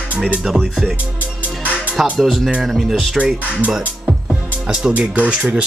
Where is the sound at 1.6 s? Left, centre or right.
Right.